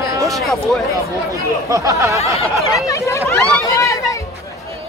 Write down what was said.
Oxe, acabou, é? Acabou, acabou.